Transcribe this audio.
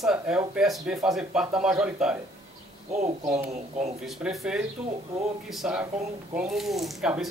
É o PSB fazer parte da majoritária, ou como vice-prefeito, ou, quiçá, como cabeça.